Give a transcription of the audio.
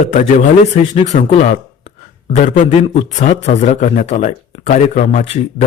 दत्ताजी भाले शैक्षणिक संकुलात दर्पण दिन उत्साहात साजरा करण्यात आलाय. कार्यक्रमाची.